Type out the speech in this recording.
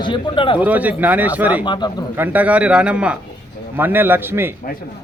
దూరోజి Gnaneshwari, కంటగారి Ranamma, Manne Lakshmi.